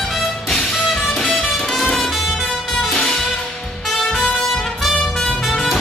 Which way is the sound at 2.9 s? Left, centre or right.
Centre.